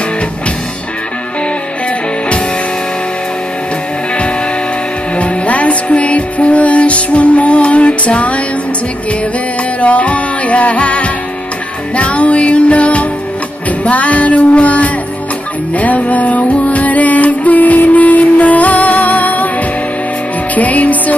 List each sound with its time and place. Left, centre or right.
5.1 s music: left
9.8 s music: left
20.5 s music: left